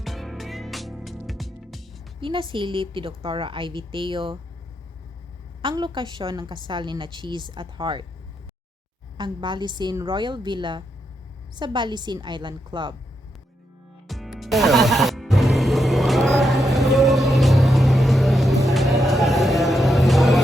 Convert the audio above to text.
Pinasilip ni Dr. Ivy Teo ang lokasyon ng kasal nina Chiz at Heart, ang Balesin Royal Villa sa Balesin Island Club.